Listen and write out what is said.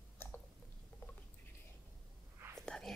Está bien.